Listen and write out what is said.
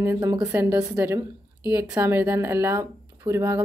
നമുക്ക് സെൻറ്റേഴ്സ് തരും. ഈ എക്സാം എഴുതാൻ എല്ലാ ഭൂരിഭാഗം.